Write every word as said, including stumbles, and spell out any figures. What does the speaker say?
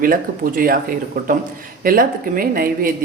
விளக்கு பூஜையாக இருக்கட்டும், எல்லாத்துக்குமே நைவேத்தியம்.